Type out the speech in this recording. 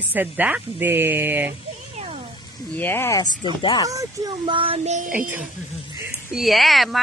There's a duck there. Yes, the duck. Told you, Mommy. Yeah.